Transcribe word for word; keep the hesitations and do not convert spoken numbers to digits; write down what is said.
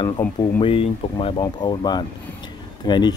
អ៊ំពូមីងពុកម៉ែបងប្អូនបាទថ្ងៃនេះ។